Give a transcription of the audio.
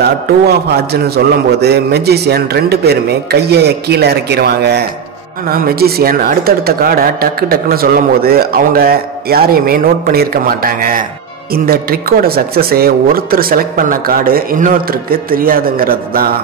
Two of ஹார்ட்ஸ்னு சொல்லும்போது magician ரெண்டு பேருமே கையை கீழே இறக்கிடுவாங்க. ஆனால் மெஜிஷியன் அடுத்தடுத்த கார்டை டக்கு டக்குன்னு சொல்லும் போது அவங்க யாரையுமே நோட் பண்ணியிருக்க மாட்டாங்க. இந்த ட்ரிக்கோட சக்ஸஸே ஒருத்தர் செலக்ட் பண்ண கார்டு இன்னொருத்தருக்கு தெரியாதுங்கிறது தான்.